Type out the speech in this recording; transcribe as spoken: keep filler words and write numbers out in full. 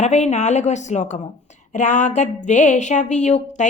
అరవై నాలుగవ శ్లోకము. రాగద్వేష వియుక్త.